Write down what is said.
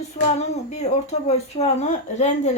Soğanın bir orta boy soğanı rendeledim.